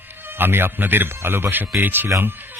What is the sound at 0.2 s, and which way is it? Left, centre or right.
Speech, right.